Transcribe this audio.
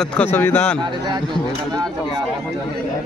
का संविधान।